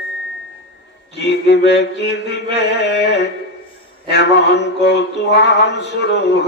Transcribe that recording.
কি দিবে কি দিবে এমন কৌতূহল শুরু।